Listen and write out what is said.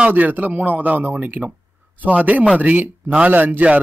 இடத்துல மூணாவதாக வந்து அவங்க நிற்கணும். ஸோ அதே மாதிரி 4, 5, 6.